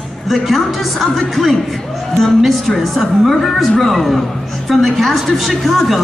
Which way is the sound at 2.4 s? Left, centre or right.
Centre.